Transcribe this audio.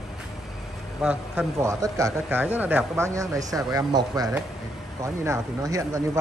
Vâng, thân vỏ tất cả các cái rất là đẹp các bác nhé. Đây xe của em mộc về đấy, có như nào thì nó hiện ra như vậy.